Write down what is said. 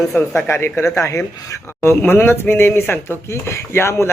संस्था कार्य करत आहे. म्हणूनच मी नेहमी सांगतो की या मुला.